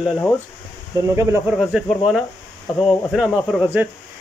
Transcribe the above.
ال hose، لأنه قبل أفرغ الزيت برضو أنا أو أثناء ما أفرغ الزيت.